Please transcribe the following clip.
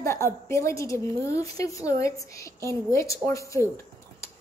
The ability to move through fluids in which or food.